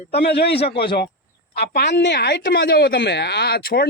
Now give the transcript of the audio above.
તમે જોઈ શકો છો, આ પાનની હાઈટમાં જુઓ તમે, આ છોડ.